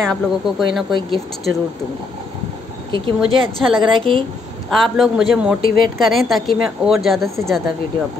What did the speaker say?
आप लोगों को कोई ना कोई गिफ्ट ज़रूर दूँगी, क्योंकि मुझे अच्छा लग रहा है कि आप लोग मुझे मोटिवेट करें ताकि मैं और ज़्यादा से ज़्यादा वीडियो।